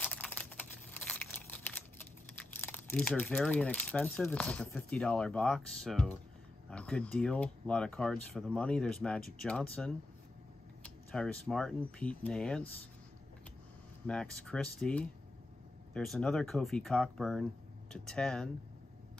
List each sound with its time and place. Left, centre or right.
0.0 s crumpling: centre
2.3 s speech: centre
14.0 s speech: centre